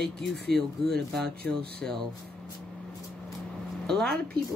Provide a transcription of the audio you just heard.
Make you feel good about yourself. A lot of people